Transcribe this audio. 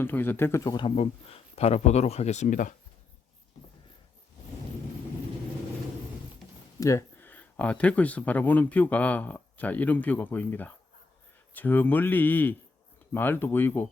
통해서 데크 쪽을 한번 바라보도록 하겠습니다. 예, 데크에서 바라보는 view가, 자, 이런 view가 보입니다. 저 멀리 마을도 보이고.